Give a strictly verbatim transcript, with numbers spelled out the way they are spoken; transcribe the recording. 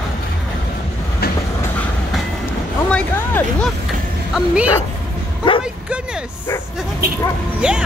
Oh my God, look, a meat. Oh my goodness. Yeah.